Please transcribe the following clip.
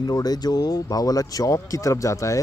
Road है जो भाऊवाला चौक की तरफ जाता है।